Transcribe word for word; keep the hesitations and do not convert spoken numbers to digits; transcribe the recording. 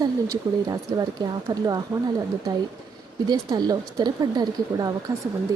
నుంచి కూడా ఈ రాశుల వారికి ఆఫర్లు, ఆహ్వానాలు అందుతాయి. విదేశాల్లో స్థిరపడడానికి కూడా అవకాశం ఉంది.